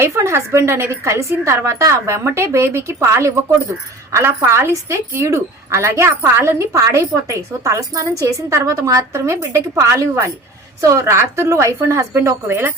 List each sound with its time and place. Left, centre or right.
0.0 s a woman's voice: right